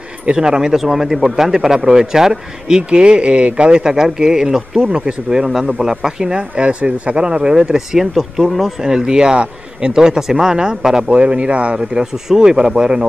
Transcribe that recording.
Es una herramienta sumamente importante para aprovechar y que cabe destacar que en los turnos que se estuvieron dando por la página, se sacaron alrededor de 300 turnos en el día, en toda esta semana, para poder venir a retirar su SUBE y para poder renovar.